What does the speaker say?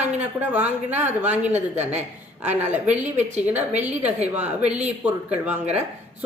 வாங்கினா கூட வாங்கினா அது வாங்கினது தானே. அதனால் வெள்ளி வச்சிங்கன்னா வெள்ளி நகை வெள்ளி பொருட்கள் வாங்குற.